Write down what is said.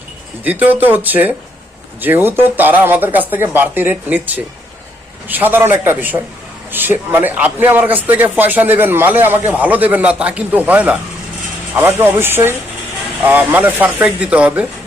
দ্বিতীয়ত হচ্ছে, যেহেতু তারা আমাদের কাছ থেকে বাড়তি রেট নিচ্ছে, সাধারণ একটা বিষয়, সে মানে আপনি আমার কাছ থেকে পয়সা নেবেন, মালে আমাকে ভালো দেবেন না, তা কিন্তু হয় না। আমাকে অবশ্যই মানে পারফেক্ট দিতে হবে।